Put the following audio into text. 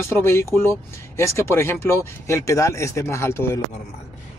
Nuestro vehículo es que, por ejemplo, el pedal esté más alto de lo normal.